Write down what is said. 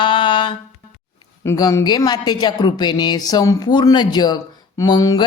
गंगे मातेच्या कृपेने संपूर्ण जग मंगल.